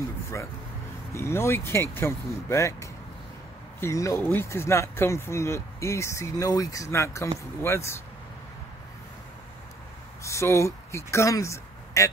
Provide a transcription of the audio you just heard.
The front. He know he can't come from the back. He know he could not come from the east. He know he could not come from the west. So he comes at